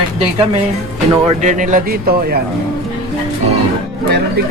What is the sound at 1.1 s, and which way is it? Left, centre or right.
Speech, right.